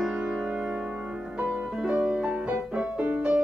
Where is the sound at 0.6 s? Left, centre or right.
Centre.